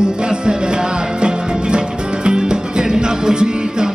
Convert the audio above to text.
Severák. Tě napočítám.